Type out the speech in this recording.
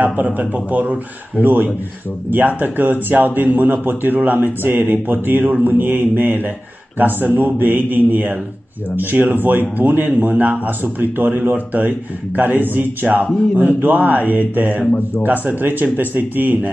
Apără pe poporul lui. Iată că îți iau din mână potirul amețelii, potirul mâniei mele, ca să nu bei din el. Și îl voi pune în mâna asupritorilor tăi, care ziceau: îndoaie-te, ca să trecem peste tine.